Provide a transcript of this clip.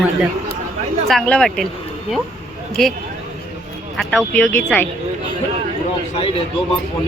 चांगलं वाटेल. घेऊ? घे, आता उपयोगीच आहे.